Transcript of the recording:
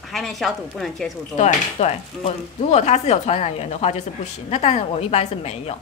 还没消毒不能接触桌面。对对，我如果它是有传染源的话，就是不行。那当然我一般是没有。